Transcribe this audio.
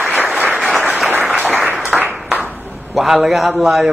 Waxaa laga hadlaaya.